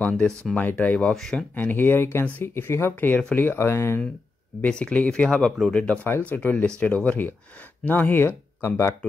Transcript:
On this MyDrive option, and here you can see if you have carefully and basically if you have uploaded the files, it will listed over here. Now here come back to